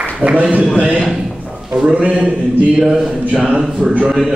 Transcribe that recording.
I'd like to thank Arunan and Dita and John for joining us.